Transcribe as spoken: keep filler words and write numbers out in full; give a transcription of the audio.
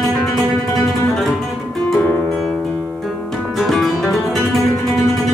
(no speech)